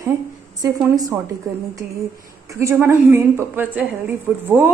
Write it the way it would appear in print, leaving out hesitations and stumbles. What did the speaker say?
है सिर्फ only saute करने के लिए, क्योंकि जो हमारा मेन पर्पस है हेल्दी फूड, वो।